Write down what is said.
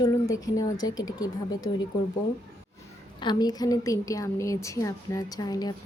চলুন দেখে নেওয়া যাক এটা কীভাবে তৈরি করব। আমি এখানে 3টি আম নিয়েছি, আপনারা চাইলে।